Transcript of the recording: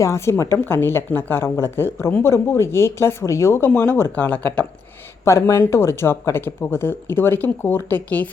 ராசி மற்றும் கன்னி லக்னக்காரவங்களுக்கு ரொம்ப ரொம்ப ஒரு ஏ கிளாஸ் ஒரு யோகமான ஒரு காலகட்டம். பர்மனெண்ட்டு ஒரு ஜாப் கிடைக்க போகுது. இது வரைக்கும் கோர்ட்டு கேஸ்.